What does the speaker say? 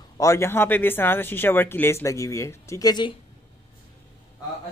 और यहाँ पे भी इस तरह से शीशा वर्क की लेस लगी हुई है, ठीक है जी।